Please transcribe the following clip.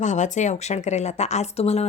भावाचंही औक्षण करेल. आता आज तुम्हाला.